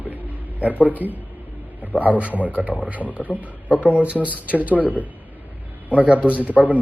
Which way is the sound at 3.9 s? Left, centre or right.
Right.